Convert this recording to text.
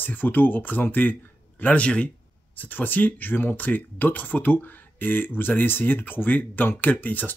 Ces photos représentaient l'Algérie. Cette fois-ci, je vais montrer d'autres photos et vous allez essayer de trouver dans quel pays ça se